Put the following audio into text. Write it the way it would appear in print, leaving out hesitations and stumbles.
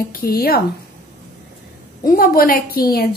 Aqui, ó. Uma bonequinha.